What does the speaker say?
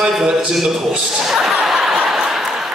It's in the post.